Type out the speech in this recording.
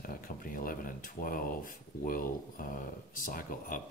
Company 11 and 12 will cycle up.